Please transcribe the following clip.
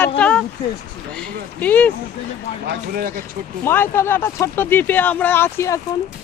একটা মাইথনের একটা ছোট্ট দ্বীপে আমরা আছি এখন।